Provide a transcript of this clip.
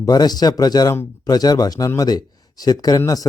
बऱ्याचशा प्रचार भाषणांमध्ये शेतकऱ्यांना.